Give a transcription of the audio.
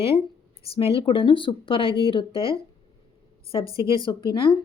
Smell ಕೂಡ ಸೂಪರಾಗಿ ಇರುತ್ತೆ ಸಬ್ಸಿಗೆ ಸೊಪ್ಪಿನ.